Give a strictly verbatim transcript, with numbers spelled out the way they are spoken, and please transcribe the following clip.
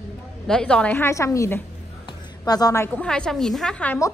Đấy, giò này hai trăm nghìn này. Và giò này cũng hai trăm nghìn, H hai mốt.